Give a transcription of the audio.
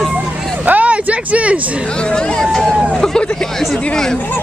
Oh, Texas! What the heck is he doing?